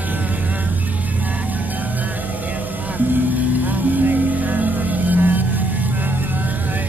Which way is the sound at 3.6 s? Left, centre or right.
Right.